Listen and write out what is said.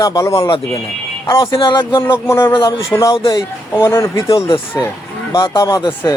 ভালো মালটা দিবে না। আর অচেনা একজন লোক মনে হবে আমি যদি সোনাও দেই, ও মনে হয় পিতল দিচ্ছে বা তামা দিচ্ছে।